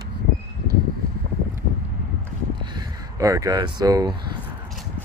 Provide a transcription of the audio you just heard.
All right, guys, so